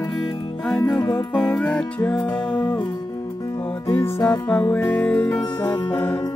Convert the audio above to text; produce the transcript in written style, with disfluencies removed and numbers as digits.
I no go forget you for this suffer way you suffer.